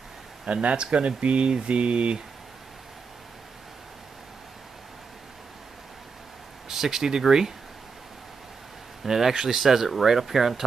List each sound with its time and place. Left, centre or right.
0.5 s speech: right
6.7 s speech: centre
9.0 s speech: centre